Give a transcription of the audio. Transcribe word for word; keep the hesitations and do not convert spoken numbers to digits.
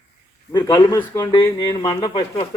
మీరు కళ్ళు మూసుకోండి, నేను మండం ఫస్ట్ వస్తాను.